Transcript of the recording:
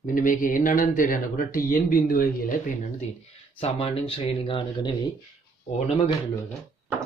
මෙන්න මේකේ n අනන්තයට යනකොට Tn බිඳුවයි කියලා පෙන්වන්න තියෙන්නේ. සාමාන්‍යයෙන් ශ්‍රේණි ගානක නෙවෙයි ඕනම ගැටලුවක.